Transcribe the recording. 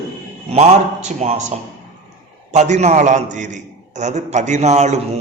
March மாதம் 14ஆம் தேதி, அதாவது 14/3.